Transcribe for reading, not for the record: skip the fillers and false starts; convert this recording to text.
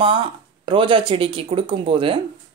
ரோஜா செடிக்கு கொடுக்கும்போது.